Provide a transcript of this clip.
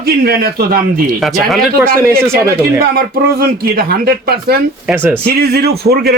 কিনবেন এত দাম দিয়ে? আচ্ছা, 100% SS হবে তো ভাইয়া? কিনবো, আমার প্রয়োজন কি? এটা 100% SS। 304।